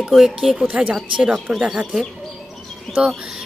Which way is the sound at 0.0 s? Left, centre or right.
Centre.